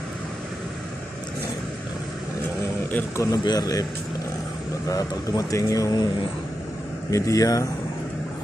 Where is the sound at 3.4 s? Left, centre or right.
Left.